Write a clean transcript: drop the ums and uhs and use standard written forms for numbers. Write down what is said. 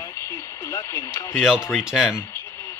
PL310.